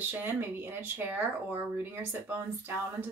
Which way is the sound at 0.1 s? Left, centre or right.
Right.